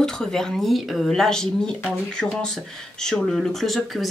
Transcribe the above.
Autre vernis, là j'ai mis en l'occurrence sur le close-up que vous